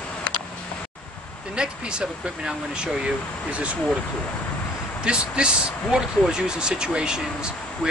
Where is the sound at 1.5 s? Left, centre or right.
Centre.